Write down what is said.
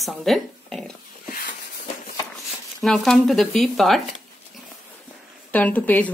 Sound in air. Now come to the B part. Turn to page